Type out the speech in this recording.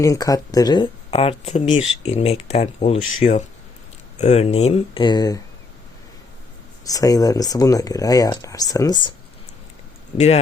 Katları artı bir ilmekten oluşuyor. Örneğin sayılarınızı buna göre ayarlarsanız birer.